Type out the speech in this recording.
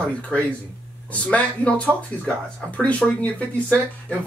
He's crazy. Smack, you know, talk to these guys. I'm pretty sure you can get 50 Cent involved.